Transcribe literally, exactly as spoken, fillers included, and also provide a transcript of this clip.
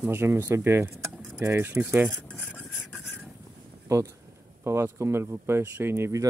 Smażymy sobie jajecznicę pod pałatką L W P, jeszcze jej nie widać.